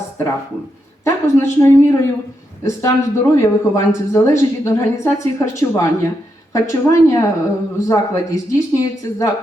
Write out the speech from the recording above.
Страху. Також значною мірою стан здоров'я вихованців залежить від організації харчування. Харчування в закладі здійснюється за